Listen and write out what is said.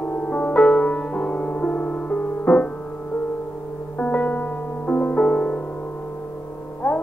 (no speech)